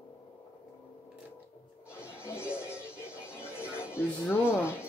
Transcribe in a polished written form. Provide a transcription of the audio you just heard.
So.